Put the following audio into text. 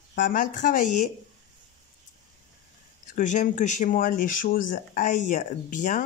Pas mal travaillé. Parce que j'aime que chez moi, les choses aillent bien.